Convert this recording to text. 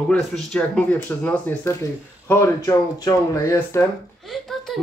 W ogóle słyszycie, jak mówię przez nos, niestety chory ciągle jestem.